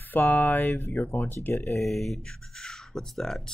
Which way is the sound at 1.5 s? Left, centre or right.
Left.